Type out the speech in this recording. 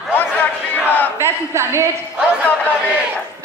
Unser Klima! Wessen Planet? Unser Planet!